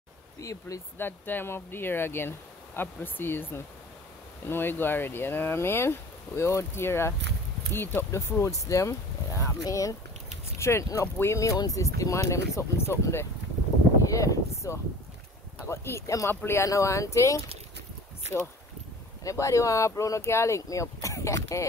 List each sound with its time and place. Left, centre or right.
0.4 s speech: left
0.9 s speech: left
14.0 s a sound: left
15.7 s speech: left
19.2 s speech: left